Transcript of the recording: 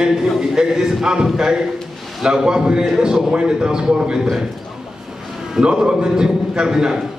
Intime qui existe entre Kayes, la voie ferrée et son moyen de transport, le train. Notre objectif cardinal.